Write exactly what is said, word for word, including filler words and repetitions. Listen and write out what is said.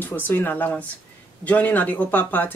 For sewing allowance, joining at the upper part.